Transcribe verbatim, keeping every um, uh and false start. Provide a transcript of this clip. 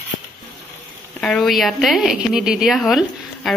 আৰু ইয়াতে এইখিনি দি দিয়া হ'ল। আৰু।